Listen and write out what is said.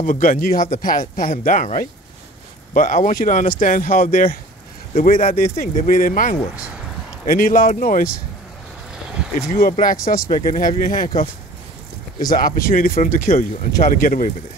A gun, you have to pat him down, right? But I want you to understand how the way that they think, the way their mind works. Any loud noise, if you're a black suspect and they have you in handcuffs, it's an opportunity for them to kill you and try to get away with it.